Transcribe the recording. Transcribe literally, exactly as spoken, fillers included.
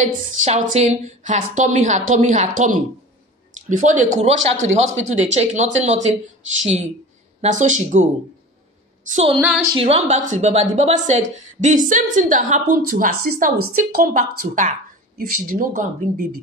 Shouting her tummy, her tummy, her tummy. Before they could rush her to the hospital, they check, nothing, nothing. She, na so she go. So now she ran back to the Baba. The Baba said the same thing that happened to her sister will still come back to her if she did not go and bring baby.